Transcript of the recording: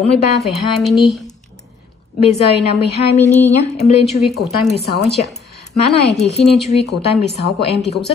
43,2 mini. Bề dày là 12 mini nhá. Em lên chu vi cổ tay 16 anh chị ạ. Mã này thì khi lên chu vi cổ tay 16 của em thì cũng rất